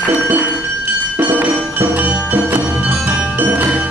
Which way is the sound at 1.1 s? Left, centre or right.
Right.